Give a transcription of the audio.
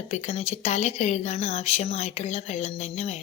തിളപ്പിക്കുക വെച്ചാൽ തല കഴുകാൻ ആവശ്യമായിട്ടുള്ള വെള്ളം തന്നെ വേണം.